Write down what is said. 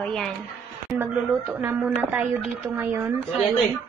Ayan. Magluluto na muna tayo dito ngayon. So, ayan.